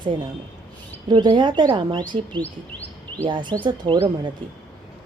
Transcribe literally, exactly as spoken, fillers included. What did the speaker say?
नाम. हृदयात रामाची प्रीती यासच थोर म्हणती.